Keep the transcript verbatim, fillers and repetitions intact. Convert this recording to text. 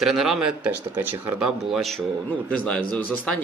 Тренерами теж така чехарда була, що, ну, не знаю, з, з останніх.